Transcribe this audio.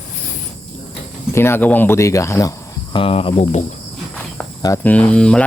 Ginagawang bodega, ano, kabubog. At